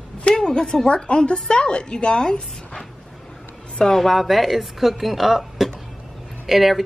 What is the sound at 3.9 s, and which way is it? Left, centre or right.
Speech, centre.